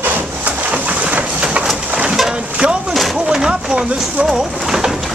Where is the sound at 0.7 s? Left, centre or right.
Right.